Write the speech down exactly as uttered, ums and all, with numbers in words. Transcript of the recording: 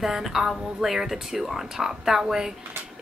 Then I will layer the two on top. That way